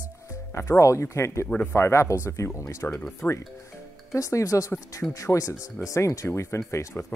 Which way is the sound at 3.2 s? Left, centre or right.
Left.